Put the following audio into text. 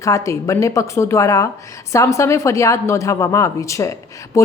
ખાતે બંને પક્ષો દ્વારા સામસામે ફરિયાદ નોંધાવવામાં આવી છે.